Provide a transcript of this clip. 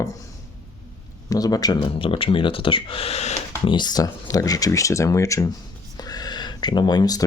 No zobaczymy, ile to też miejsca tak rzeczywiście zajmuje, czy na moim stoliku.